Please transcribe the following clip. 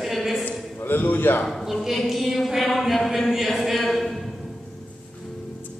Aleluya. Porque aquí fue donde aprendí a ser.